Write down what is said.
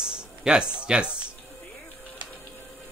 Yes, yes.